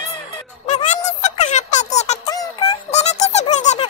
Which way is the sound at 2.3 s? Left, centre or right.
Centre.